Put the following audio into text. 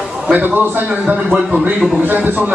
Me tocó 2 años estar en Puerto Rico, porque esa gente son